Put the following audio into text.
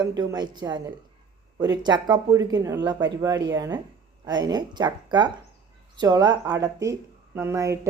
Welcome to my channel. ഒരു ചക്കപ്പുഴുക്കിനുള്ള പരിപാടിയാണ്. അതിന് ചക്ക ചുള അടത്തി നന്നായിട്ട്.